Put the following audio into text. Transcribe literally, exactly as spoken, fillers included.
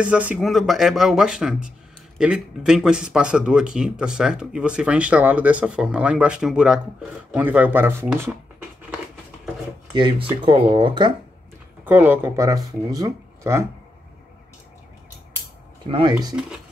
A segunda é o bastante. Ele vem com esse espaçador aqui, tá certo? E você vai instalá-lo dessa forma. Lá embaixo tem um buraco onde vai o parafuso. E aí você coloca, coloca o parafuso, tá? Que não é esse.